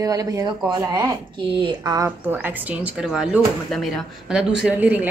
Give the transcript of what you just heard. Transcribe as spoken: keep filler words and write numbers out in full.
वाले भैया का कॉल आया है कि आप एक्सचेंज करवा लो, मतलब मेरा मतलब दूसरे वाली रिंग।